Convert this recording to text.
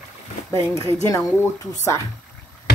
Baingrédient nango, tout ça.